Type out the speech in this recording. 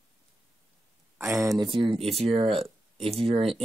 And if you're